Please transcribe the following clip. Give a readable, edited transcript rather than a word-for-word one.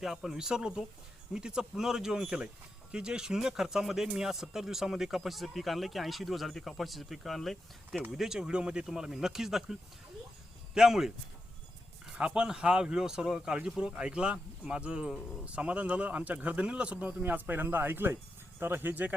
ते आपण विसरलो होतो. मी तिचं पुनरुज्जीवन केलं आहे की जे शून्य खर्चामध्ये मी आज 70 दिवसामध्ये कपाशीचं पीक आणलं की 80 दिवस झाले ते कपाशीचं पीक आणलं आहे, ते उद्याच्या व्हिडिओमध्ये तुम्हाला मी नक्कीच दाखवील. त्यामुळे आपण हा व्हिडिओ सर्व काळजीपूर्वक ऐकला, माझं समाधान झालं. आमच्या घरधनीला सुद्धा तुम्ही आज पहिल्यांदा ऐकलं आहे. तर हे जे काय